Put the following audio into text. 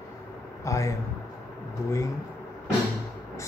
I am going to.